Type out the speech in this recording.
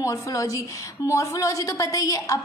Morphology. Morphology तो पता ही है।